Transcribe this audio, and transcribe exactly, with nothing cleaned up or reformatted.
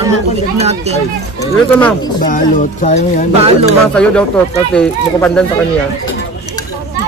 Natin. Dito, ma'am. Balot, sayang yan. Balot. Ma'am, sa'yo daw to kasi buko pandan sa kanya.